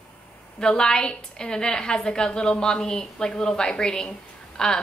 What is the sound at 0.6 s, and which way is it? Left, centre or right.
A woman's voice, centre.